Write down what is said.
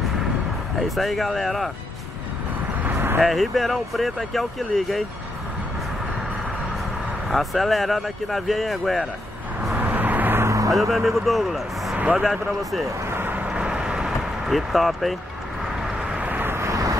É isso aí, galera, ó. É Ribeirão Preto aqui é o que liga, hein? Acelerando aqui na Via Anhanguera. Valeu, meu amigo Douglas. Boa viagem pra você. E top, hein?